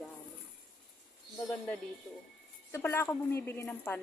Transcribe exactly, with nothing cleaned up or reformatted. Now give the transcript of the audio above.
Ang gaganda dito. Ito pala ako bumibili ng pan.